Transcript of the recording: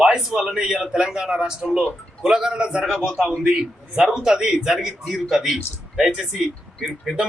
Voice వల్లనే ఇవాళ తెలంగాణ రాష్ట్రంలో కులగణన జరగబోతా ఉంది, జరుగుతుంది, జరిగి తీరుతుంది. దయచేసి మీరు పెద్ద.